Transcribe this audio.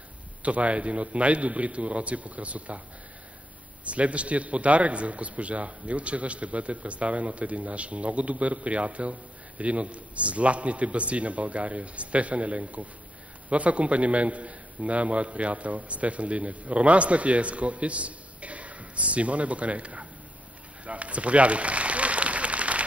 Това е един от най-добрите уроци по красота. Следващият подарък за госпожа Милчева ще бъде представен от един наш много добър приятел, един от златните баси на България, Стефан Еленков, в акомпанимент на моят приятел Стефан Линев. Романс на Фиеско из Симоне Боканегра. Заповядайте.